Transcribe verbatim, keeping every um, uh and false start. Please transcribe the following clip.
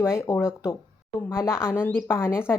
ओळखतो. तुम्हाला आनंदी पाहण्यासाठी.